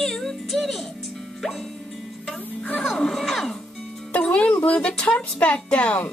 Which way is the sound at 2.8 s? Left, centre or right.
Centre.